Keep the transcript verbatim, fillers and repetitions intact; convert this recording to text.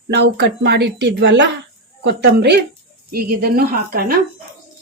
ನಾವು ಕಟ್ ಮಾಡಿ ಇಟ್ಟಿದ್ವಲ್ಲ ಕೊತ್ತಂಬರಿ, ಈಗ ಇದನ್ನು ಹಾಕೋಣ.